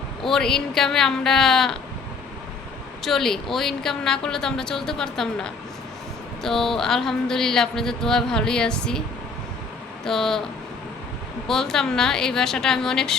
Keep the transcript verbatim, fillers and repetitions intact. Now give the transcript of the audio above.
ওর ইনকামে আমরা চলি, ও ইনকাম না করলে তো আমরা চলতে পারতাম না। তো আলহামদুলিল্লাহ আপনাদের দোয়া ভালোই আছি। তো বলতাম না, এই বাসাটা আমি অনেক।